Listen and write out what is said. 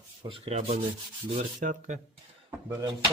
Пошкрябані дверцятка. Беремо.